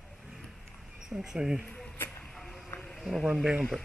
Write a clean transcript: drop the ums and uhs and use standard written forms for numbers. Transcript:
It's actually a little run down, but